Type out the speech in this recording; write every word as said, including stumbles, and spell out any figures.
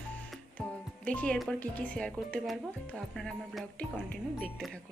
তো দেখি এরপর কী কী শেয়ার করতে পারবো। তো আপনারা আমার ব্লগটি কন্টিনিউ দেখতে থাকুন।